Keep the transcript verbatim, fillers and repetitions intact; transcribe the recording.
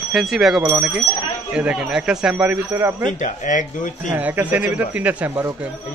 Fancy ব্যাগও বলে অনেকে। এই দেখেন একটা চেম্বারের ভিতরে আপনার তিনটা, এক দুই তিন, হ্যাঁ একটা শ্রেণীর ভিতরে তিনটা চেম্বার। ওকে।